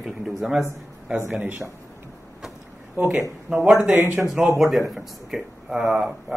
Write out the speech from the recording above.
Hinduism as Ganesha. Okay, now what did the ancients know about the elephants? Okay,